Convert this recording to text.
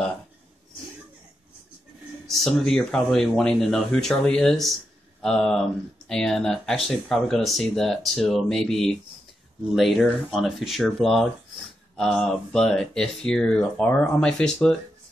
Some of you are probably wanting to know who Charlie is, and actually probably going to save that till maybe later on a future blog. But if you are on my Facebook,